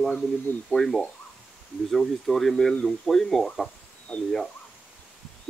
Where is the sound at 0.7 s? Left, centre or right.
Centre.